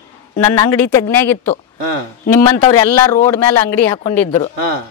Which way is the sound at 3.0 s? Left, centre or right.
Centre.